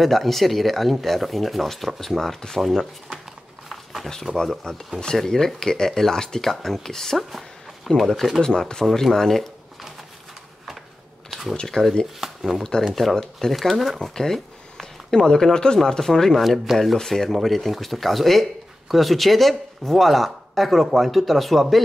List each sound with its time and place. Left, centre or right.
0.0 s speech: centre
3.6 s a sound: centre
4.7 s speech: centre
8.4 s speech: centre
11.6 s speech: centre
12.2 s speech: centre
13.1 s speech: centre
16.3 s speech: centre
16.7 s speech: centre